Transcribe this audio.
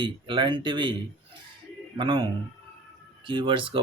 ఇలాంటివి మనం కీవర్డ్స్గా.